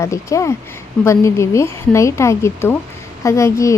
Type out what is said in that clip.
ಅದಕ್ಕೆ ಬಂದಿದ್ದೀವಿ. ನೈಟ್ ಆಗಿತ್ತು, ಹಾಗಾಗಿ.